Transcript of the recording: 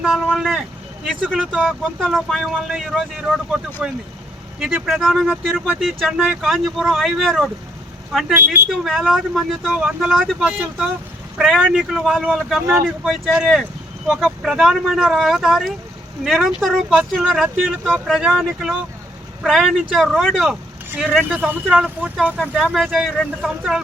వల్లనే, ఇసుకలతో గుంతల మయం వల్లనే ఈరోజు ఈ రోడ్డు కొట్టుకుపోయింది. ఇది ప్రధానంగా తిరుపతి, చెన్నై, కాంచీపురం హైవే రోడ్డు. అంటే నిత్యం వేలాది మందితో, వందలాది బస్సులతో ప్రయాణికులు వాళ్ళ వాళ్ళ గమ్యానికి పోయి చేరే ఒక ప్రధానమైన రహదారి. నిరంతరం బస్సుల రద్దీలతో ప్రయాణికులు ప్రయాణించే రోడ్డు ఈ 2 సంవత్సరాలు పూర్తి అవుతాం, డ్యామేజ్ అయ్యి 2 సంవత్సరాలు.